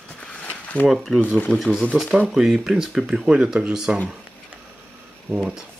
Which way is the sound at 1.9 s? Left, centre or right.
Right.